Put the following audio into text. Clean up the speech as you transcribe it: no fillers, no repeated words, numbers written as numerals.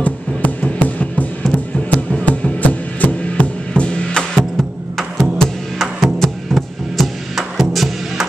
(no speech)